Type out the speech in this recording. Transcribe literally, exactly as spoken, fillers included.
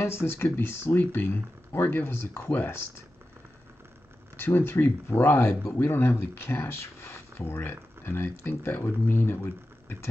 This could be sleeping or give us a quest. Two and three bribe, but we don't have the cash for it. And I think that would mean it would